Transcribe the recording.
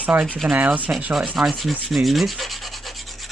Sides of the nails to make sure it's nice and smooth.